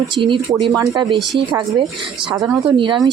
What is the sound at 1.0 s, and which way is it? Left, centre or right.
Speech, centre.